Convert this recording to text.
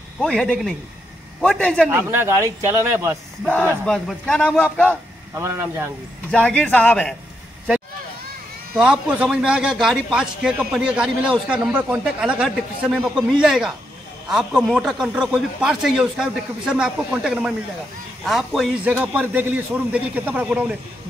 कोई हेडेक नहीं, कोई टेंशन नहीं, अपना गाड़ी चलाना है बस, बस बस बस। क्या नाम हुआ आपका? हमारा नाम जहांगीर। जहांगीर साहब है। तो आपको समझ में आ गया, गाड़ी 5 के कंपनी का गाड़ी मिला, उसका नंबर कॉन्टैक्ट अलग है, डिस्क्रिप्शन में आपको मिल जाएगा। आपको मोटर कंट्रोल कोई भी पार्ट चाहिए उसका डिस्क्रिप्शन में आपको कॉन्टैक्ट नंबर मिल जाएगा। आपको इस जगह पर देख लीजिए, शोरूम देख लीजिए कितना बड़ा गोडाउन है।